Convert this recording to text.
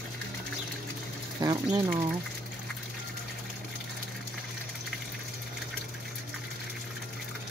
Fountain and all.